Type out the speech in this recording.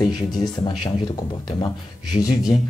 Je disais seulement changer de comportement. Jésus vient.